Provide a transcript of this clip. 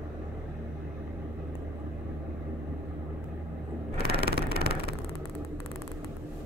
(no speech)